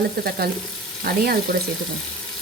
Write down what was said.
பழுத்த தக்காளி அதையும் அது கூட சேர்த்துக்கோங்க.